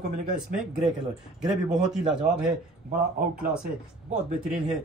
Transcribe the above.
मिलेगा इसमें grey colour, grey भी बहुत ही लाजवाब है, बड़ा आउट क्लास है, बहुत बेहतरीन है।